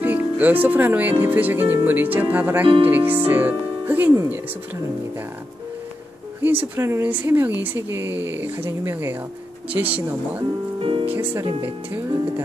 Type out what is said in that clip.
소프라노의 대표적인 인물이죠. 바바라 헨드릭스, 흑인 소프라노입니다. 흑인 소프라노는 3명이 세계 가장 유명해요. 제시 노먼, 캐서린 배틀, 그